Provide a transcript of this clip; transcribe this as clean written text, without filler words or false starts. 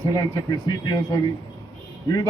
అని చెప్పి సిపిఎస్ అని వివిధ.